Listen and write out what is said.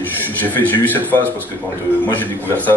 J'ai eu cette phase parce que quand moi j'ai découvert ça.